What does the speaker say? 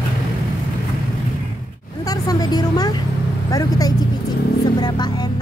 Ntar sampai di rumah baru kita icip-icip seberapa enak.